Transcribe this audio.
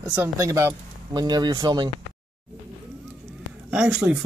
That's something to think about whenever you're filming. I actually